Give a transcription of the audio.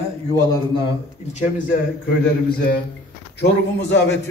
Yuvalarına, ilçemize, köylerimize, Çorum'umuza ve